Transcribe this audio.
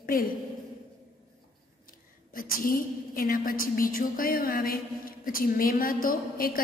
April. પછી એના પછી બીજો કયો આવે? પછી મેમાં તો એક.